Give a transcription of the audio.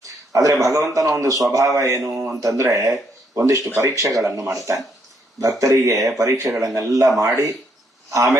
ಆದ್ರೆ ಭಗವಂತನ ಒಂದು ಸ್ವಭಾವ ಏನು ಅಂತಂದ್ರೆ ಒಂದಿಷ್ಟು ಪರೀಕ್ಷೆಗಳನ್ನು ಮಾಡ್ತಾನೆ. ಭಕ್ತರಿಗೆ ಪರೀಕ್ಷೆಗಳನ್ನೆಲ್ಲ ಮಾಡಿ ಆಮೇಲೆ.